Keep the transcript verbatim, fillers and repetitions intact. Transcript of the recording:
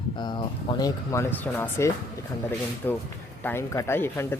অনেক মানুষজন আসে এখানটাতে, কিন্তু টাইম কাটায় এখানটা।